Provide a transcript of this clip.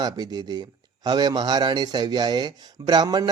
આપી દીધી. હવે મહારાણી શૈવ્યાએ બ્રાહ્મણના